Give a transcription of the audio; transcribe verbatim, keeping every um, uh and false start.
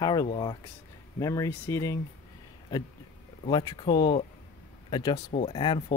Power locks, memory seating, electrical adjustable and full.